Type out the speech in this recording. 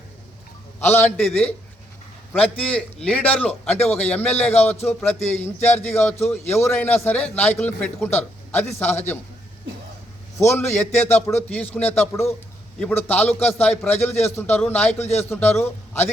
అలాంటిది ప్రతి లీడర్లు అంటే ఒక ఎమ్మెల్యే కావచ్చు, ప్రతి ఇన్ఛార్జి కావచ్చు, ఎవరైనా సరే నాయకులను పెట్టుకుంటారు, అది సహజం. ఫోన్లు ఎత్తేటప్పుడు తీసుకునేటప్పుడు ఇప్పుడు తాలూకా స్థాయి ప్రజలు చేస్తుంటారు, నాయకులు చేస్తుంటారు. అది.